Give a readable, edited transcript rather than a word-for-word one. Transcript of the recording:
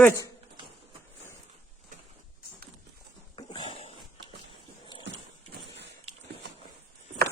Evet.